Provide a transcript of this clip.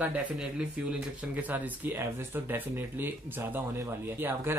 Definitely fuel injection के साथ इसकी एवरेज तो डेफिनेटली ज्यादा होने वाली है। अगर